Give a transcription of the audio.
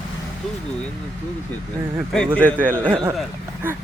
ತೂಗು ಎಂದು ತೂಗು ಸೇತುವೆ. ತೂಗು ಸೇತುವೆ ಅಲ್ಲ.